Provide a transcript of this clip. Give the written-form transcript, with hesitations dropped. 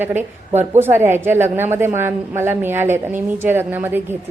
माझ्याकडे भरपूर सारे आहेत, ज्या लग्नामध्ये मला मिळालेत आणि मी ज्या लग्नामध्ये घेतले.